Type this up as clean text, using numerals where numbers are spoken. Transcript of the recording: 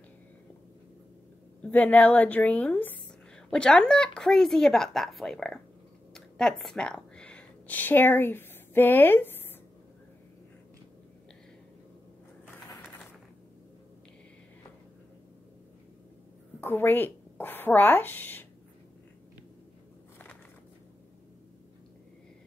Vanilla Dreams, which I'm not crazy about that flavor, that smell. Cherry Fizz. Grape Crush.